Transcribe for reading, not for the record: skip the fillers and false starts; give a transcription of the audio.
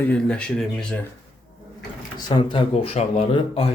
Yerləşir evimizin sanitar qovşaqları.